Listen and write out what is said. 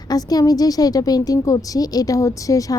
আজকে আমি যে শাড়িটা পেন্টিং করছি এটা হচ্ছে